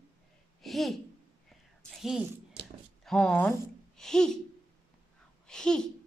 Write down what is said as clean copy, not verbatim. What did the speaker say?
هي هي. هون هي هي.